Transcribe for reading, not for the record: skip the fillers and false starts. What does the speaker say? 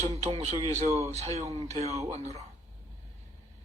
전통 속에서 사용되어 왔노라.